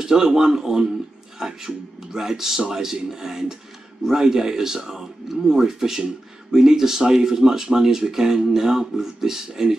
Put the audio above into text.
Just a little one on actual rad sizing and radiators that are more efficient. We need to save as much money as we can now with this energy.